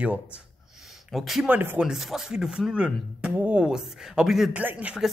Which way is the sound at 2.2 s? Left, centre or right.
Centre.